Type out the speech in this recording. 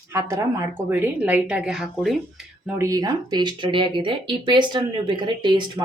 ಆ ಥರ ಮಾಡ್ಕೋಬೇಡಿ, ಲೈಟಾಗಿ ಹಾಕ್ಕೊಡಿ. ನೋಡಿ, ಈಗ ಪೇಸ್ಟ್ ರೆಡಿಯಾಗಿದೆ. ಈ ಪೇಸ್ಟನ್ನು ನೀವು ಬೇಕಾದ್ರೆ ಟೇಸ್ಟ್.